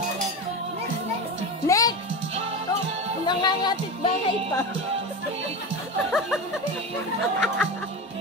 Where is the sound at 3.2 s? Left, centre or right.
Centre.